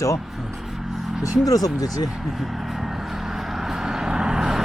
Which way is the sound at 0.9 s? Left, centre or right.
Centre.